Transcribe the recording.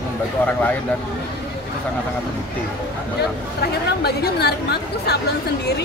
Membantu orang lain, dan itu sangat-sangat terbukti buat aku. Terakhir dong, bajunya menarik banget, itu sablon sendiri.